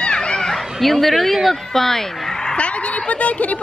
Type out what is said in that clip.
You literally look fine. Simon, can you put that? Can you put